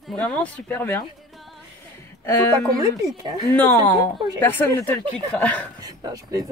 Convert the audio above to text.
Vraiment super bien. Faut pas qu'on me le pique, hein. Non, personne ne te le piquera. Non, je plaisante.